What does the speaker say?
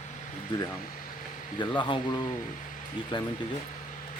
ಉದ್ದಿದೆ ಹಾವು. ಇದೆಲ್ಲ ಹಾವುಗಳು ಈ ಕ್ಲೈಮೇಟಿಗೆ.